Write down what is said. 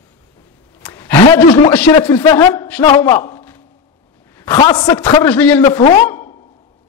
هاد جوج المؤشرات في الفهم شنو هما؟ خاصك تخرج لي المفهوم.